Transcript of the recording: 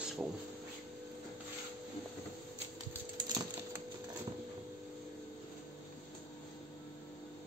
Form.